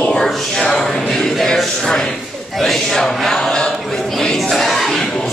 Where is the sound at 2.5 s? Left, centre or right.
Centre.